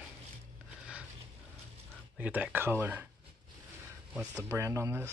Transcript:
Look at that color. What's the brand on this?